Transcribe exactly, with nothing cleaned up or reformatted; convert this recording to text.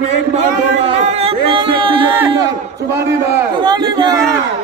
एक बार, दो बार, एक से तीन बार, सुभानी भाई।